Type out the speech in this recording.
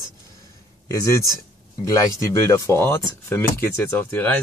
Ihr seht gleich die Bilder vor Ort. Für mich geht's jetzt auf die Reise.